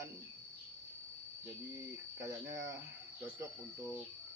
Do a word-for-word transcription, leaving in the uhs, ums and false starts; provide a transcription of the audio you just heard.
Jadi kayaknya cocok untuk.